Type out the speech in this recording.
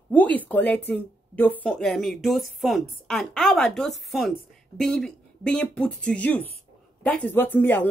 Who is collecting those, I mean, those funds, and how are those funds being put to use? That is what me I.